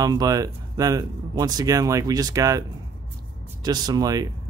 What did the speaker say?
But then once again, like, we just got just some like